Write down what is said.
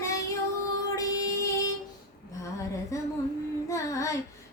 ഭാരതമൊന്നായി.